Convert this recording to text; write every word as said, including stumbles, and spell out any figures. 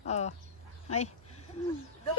Oh. Ay.